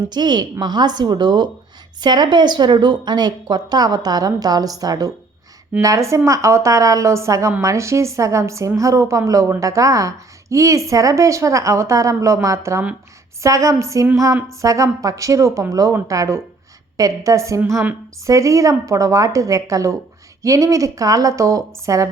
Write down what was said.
నుంచి మహాశివుడు శరభేశ్వరుడు అనే కొత్త అవతారం దాలుస్తాడు. నరసింహ అవతారాల్లో సగం మనిషి సగం సింహ రూపంలో ఉండగా, ఈ శరభేశ్వర అవతారంలో మాత్రం సగం సింహం సగం పక్షి రూపంలో ఉంటాడు. పెద్ద సింహం శరీరం, పొడవాటి రెక్కలు, 8 కాళ్లతో.